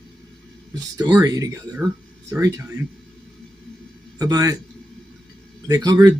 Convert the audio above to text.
story together, story time. But they covered